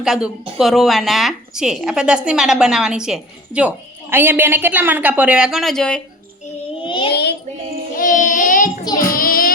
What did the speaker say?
મણકા પરોવાના છે. આપણે 10ની માળા બનાવવાની છે. જો, અહીંયા બેને કેટલા મણકા પરોવ્યા ગણો જોઈ. એક, એક, બે.